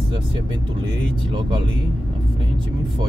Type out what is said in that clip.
Assim é Bento Leite, logo ali na frente, me foge.